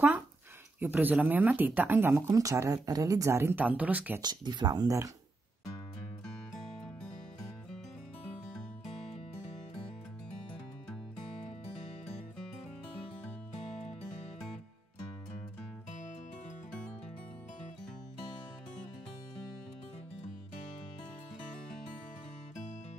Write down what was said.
Qua io ho preso la mia matita, andiamo a cominciare a realizzare intanto lo sketch di Flounder.